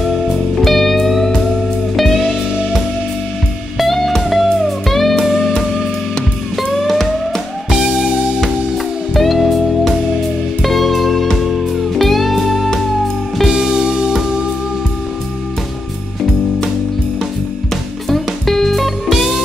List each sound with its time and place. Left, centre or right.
0.6 s music: centre
3.7 s music: centre
6.8 s music: centre
9.1 s music: centre
13.5 s music: centre
18.0 s music: centre
19.0 s music: centre